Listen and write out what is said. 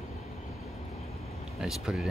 I just put it